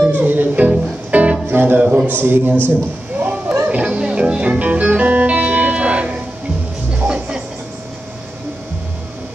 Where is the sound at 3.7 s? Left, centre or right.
Right.